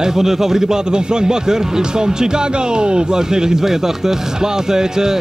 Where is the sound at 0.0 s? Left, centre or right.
Centre.